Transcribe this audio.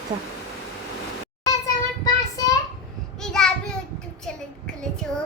আমার পাশে এই আমি ইউটিউব চ্যানেল খুলেছি। ও।